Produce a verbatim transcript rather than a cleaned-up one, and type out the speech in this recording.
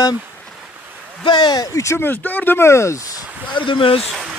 Ve üçümüz, dördümüz. Dördümüz.